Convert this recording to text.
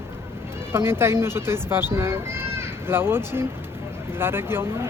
Pamiętajmy, że to jest ważne dla Łodzi, dla regionu.